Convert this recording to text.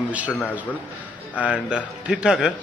Western as well and ठीक ठाक है।